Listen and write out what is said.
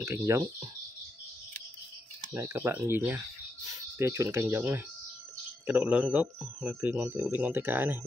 Cành giống. Đây các bạn nhìn nhá, tiêu chuẩn cành giống này, cái độ lớn gốc là từ ngón tay đến ngón tay cái này.